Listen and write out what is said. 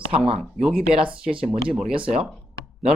상황. 요기 베라 situation 뭔지 모르겠어요.